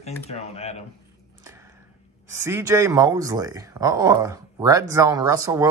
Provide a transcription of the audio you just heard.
Thing thrown at him. CJ Mosley. Oh, red zone Russell Wilson.